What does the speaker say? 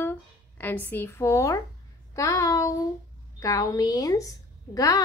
And C for cow. Cow means guy.